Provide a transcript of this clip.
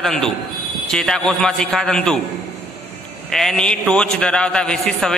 તંતુ, ચેતાકોષમાં શિખાતંતુ એની ટોચ ધરાવતા વિશિષ્ટ.